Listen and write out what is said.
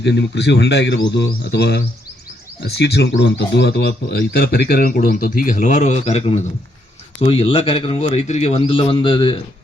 ಈಗ ನಿಮ್ಮ ಕೃಷಿ ಹೊಂಡ ಆಗಿರ್ಬೋದು ಅಥವಾ ಸೀಡ್ಸ್ಗಳನ್ನು ಕೊಡುವಂಥದ್ದು ಅಥವಾ ಇತರ ಪರಿಕರಗಳನ್ನು ಕೊಡುವಂಥದ್ದು, ಹೀಗೆ ಹಲವಾರು ಕಾರ್ಯಕ್ರಮ ಇದಾವೆ. ಸೊ ಈ ಎಲ್ಲ ಕಾರ್ಯಕ್ರಮಗಳು ರೈತರಿಗೆ ಒಂದಿಲ್ಲ ಒಂದು.